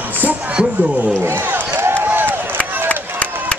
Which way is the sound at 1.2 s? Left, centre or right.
Right.